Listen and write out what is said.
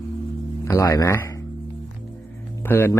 อร่อยไหม เพลินไหม